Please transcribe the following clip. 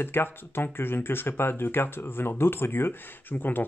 Cette carte tant que je ne piocherai pas de cartes venant d'autres dieux. Je me contente.